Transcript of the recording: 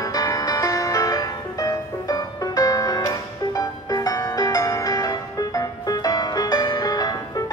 (no speech)